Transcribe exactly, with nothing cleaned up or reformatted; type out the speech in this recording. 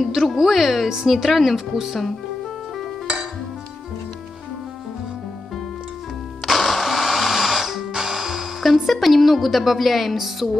Другое с нейтральным вкусом. В конце понемногу добавляем соль.